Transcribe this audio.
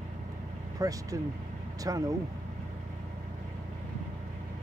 Preston Tunnel.